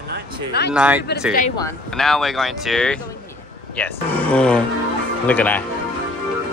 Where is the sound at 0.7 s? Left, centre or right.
Centre.